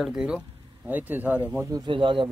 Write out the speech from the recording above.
કર્યો. અહીંથી સારે મજૂર છે જાજા.